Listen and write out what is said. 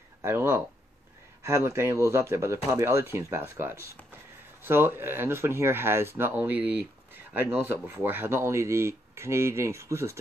I don't know. I haven't looked any of those up there, but they're probably other teams' mascots. So, and this one here has not only the, I didn't notice that before, has not only the Canadian exclusive